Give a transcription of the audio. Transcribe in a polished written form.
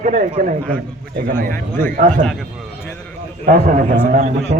এখানে এখানে এখানে এখানে, জি, আসেন আসেন, এখানে নাম লিখে।